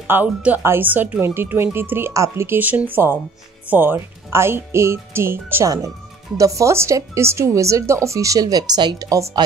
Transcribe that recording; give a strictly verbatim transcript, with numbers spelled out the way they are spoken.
Out the I S E R twenty twenty-three application form for I A T channel. The first step is to visit the official website of